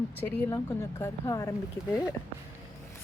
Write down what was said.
செடியெல்லாம் கொஞ்சம் கருக ஆரம்பிக்குது.